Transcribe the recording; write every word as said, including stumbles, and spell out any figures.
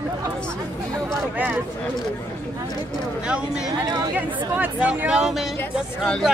Naomi. I know I'm getting spots in you. Naomi, just.